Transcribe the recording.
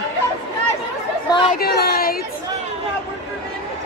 Bye, good night.